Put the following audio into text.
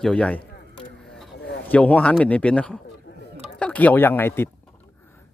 เกี่ยวใหญ่ เกี่ยวหัวหันเม็ดนี่เป็นนะเขา จะเกี่ยวยังไงติด